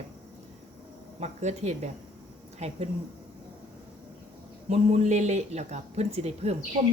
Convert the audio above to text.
มะเขือเทศแบบ ให้เพิ่น มุนๆเละๆแล้วก็เพิ่นสิได้เพิ่มความ